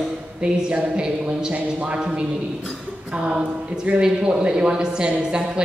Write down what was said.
These young people and change my community. It's really important that you understand exactly.